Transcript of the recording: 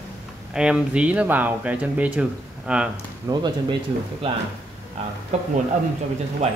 Em dí nó vào cái chân B trừ, nối vào chân B trừ, tức là cấp nguồn âm cho cái chân số 7.